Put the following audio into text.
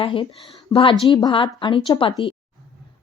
आहेत. भाजी, भात आणि चपाती.